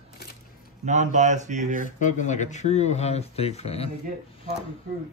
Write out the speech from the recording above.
Non-biased view here. Spoken like a true Ohio State fan. They get top recruits.